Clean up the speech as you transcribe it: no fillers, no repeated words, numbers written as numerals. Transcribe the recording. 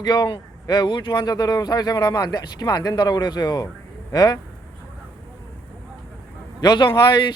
예, 우울증 환자들은 사회생활 하면 안 돼, 시키면 안 된다라고 그래서요. 예? 여성 하위.